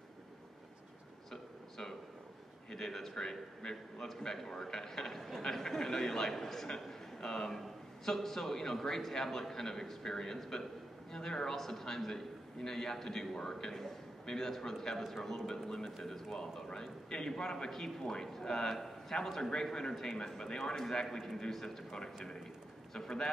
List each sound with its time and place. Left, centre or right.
1.3 s a sound: centre
2.7 s a man's voice: centre
21.9 s a man's voice: centre